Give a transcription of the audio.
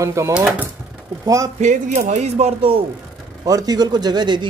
Come on, वाह फेंक दिया भाई इस बार तो, अर्थ ईगल को जगह दे दी।